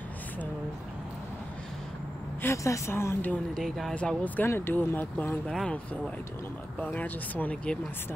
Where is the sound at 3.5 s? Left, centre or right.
Centre.